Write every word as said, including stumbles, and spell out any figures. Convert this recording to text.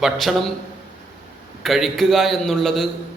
ഭക്ഷണം കഴിക്കുക എന്നുള്ളത്.